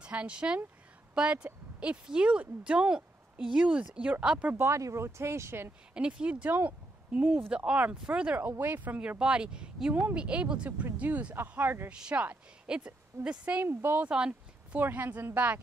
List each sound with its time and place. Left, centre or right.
0.0 s a woman's voice: centre
4.6 s speech: right
5.9 s a woman's voice: centre
8.4 s a woman's voice: right
11.9 s a woman's voice: centre
13.7 s speech: right
14.0 s speech: centre
14.8 s a woman's voice: right